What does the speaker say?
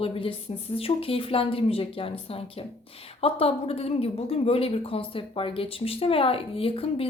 Olabilirsiniz. Sizi çok keyiflendirmeyecek yani sanki. Hatta burada dediğim gibi bugün böyle bir konsept var. Geçmişte veya yakın bir